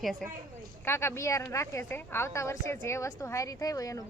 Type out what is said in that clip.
છે કાકા બિયારણ રાખે છે. આવતા વર્ષે જે વસ્તુ હારી થઈ હોય એનું.